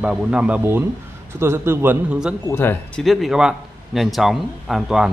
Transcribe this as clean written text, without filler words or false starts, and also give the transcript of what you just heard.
345 34. Chúng tôi sẽ tư vấn hướng dẫn cụ thể chi tiết vì các bạn nhanh chóng, an toàn.